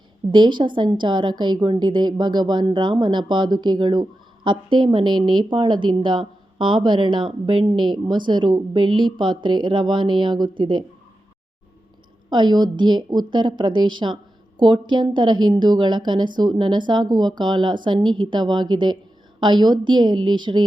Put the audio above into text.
ದೇಶ ಸಂಚಾರ ಕೈಗೊಂಡಿದೆ ಭಗವಾನ್ ರಾಮನ ಪಾದುಕೆಗಳು. ಅತ್ತೆ ಮನೆ ನೇಪಾಳದಿಂದ ಆಭರಣ, ಬೆಣ್ಣೆ, ಮೊಸರು, ಬೆಳ್ಳಿ ಪಾತ್ರೆ ರವಾನೆಯಾಗುತ್ತಿದೆ. ಅಯೋಧ್ಯೆ, ಉತ್ತರ ಪ್ರದೇಶ: ಕೋಟ್ಯಂತರ ಹಿಂದೂಗಳ ಕನಸು ನನಸಾಗುವ ಕಾಲ ಸನ್ನಿಹಿತವಾಗಿದೆ. ಅಯೋಧ್ಯೆಯಲ್ಲಿ ಶ್ರೀ.